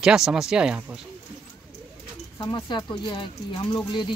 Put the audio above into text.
क्या समस्या है यहाँ पर? समस्या तो ये है कि हम लोग लेडीज।